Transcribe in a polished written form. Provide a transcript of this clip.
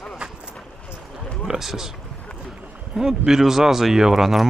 Gracias. Вот бирюза за евро, нормально.